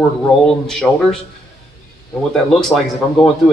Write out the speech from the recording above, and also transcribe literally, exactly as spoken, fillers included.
Roll in the shoulders. And what that looks like is if I'm going through